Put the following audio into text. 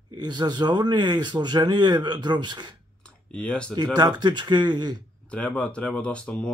Izazovnije i složenije drumski. I jeste, i taktički. Treba dosta.